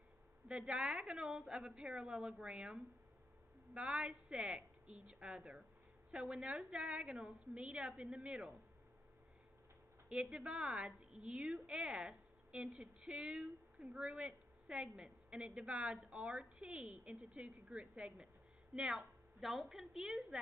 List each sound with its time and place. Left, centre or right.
0.5 s a woman's voice: centre
10.0 s a woman's voice: centre